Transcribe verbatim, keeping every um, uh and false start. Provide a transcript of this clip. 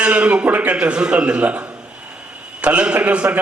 ಎಲ್ಲರಿಗೂ ಕೂಡ ಕೆಟ್ಟ ಹೆಸರು ತಂದಿಲ್ಲ. ತಲೆ ತಗ್ಗಿಸ್ತಕ್ಕಂಥ.